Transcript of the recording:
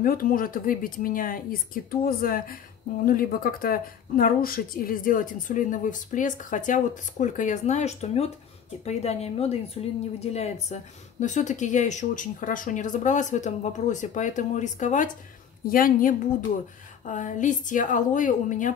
Мед может выбить меня из кетоза, ну, либо как-то нарушить или сделать инсулиновый всплеск. Хотя вот сколько я знаю, что мед, поедание меда инсулин не выделяется. Но все-таки я еще очень хорошо не разобралась в этом вопросе, поэтому рисковать я не буду. Листья алоэ у меня